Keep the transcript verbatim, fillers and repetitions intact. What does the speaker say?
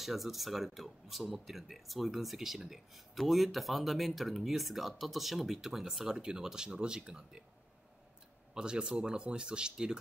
はずっと下がるとそう思ってるんで、そういう分析してるんで、どういった fundamental のニュースがあったとしても、ビットコインが下がるというのが私のロジックなんで、私が相場の本質を知っている。